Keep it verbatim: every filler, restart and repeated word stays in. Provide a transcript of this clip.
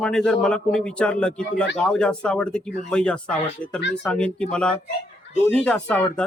जर मला कोणी विचारलं की तुला गाव जास्त आवडतं की मुंबई जास्त आवडते, तर मी सांगेन की मला दोन्ही जास्त आवडतात.